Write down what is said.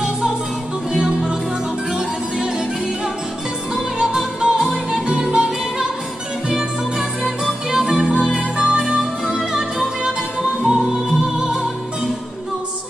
Donde han brotado flores de alegría, te estoy amando hoy de tal manera y pienso que si algún día me faltará la lluvia de tu amor, no sé.